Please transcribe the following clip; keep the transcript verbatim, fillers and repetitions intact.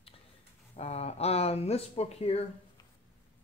Uh, on this book here,